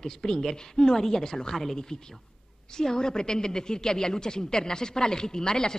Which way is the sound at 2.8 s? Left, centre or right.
Left.